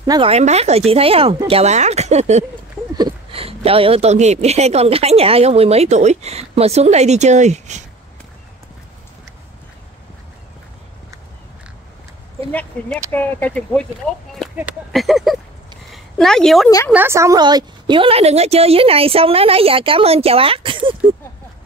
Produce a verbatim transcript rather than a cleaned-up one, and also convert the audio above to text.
Nó gọi em bác rồi chị thấy không? Chào bác. Trời ơi tội nghiệp ghê, con gái nhà ai có mười mấy tuổi mà xuống đây đi chơi. Có nhắc thì nhắc cái chừng poison oak thôi. Nó dì Út nhắc nó xong rồi, dì Út nói đừng có chơi dưới này, xong nó nói dạ cảm ơn chào bác.